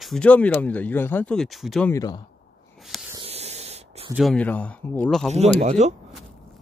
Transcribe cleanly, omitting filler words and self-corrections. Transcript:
주점이랍니다. 이런 산속에 주점이라. 주점이라. 뭐 올라가 보면 알겠지? 주점 맞아?